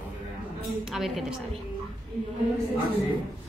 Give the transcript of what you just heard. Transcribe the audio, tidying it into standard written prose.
A ver qué te sale.